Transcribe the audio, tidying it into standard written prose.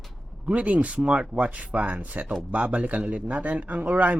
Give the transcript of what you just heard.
Greetings, smartwatch fans! Ito, babalikan ulit natin ang Oraimo.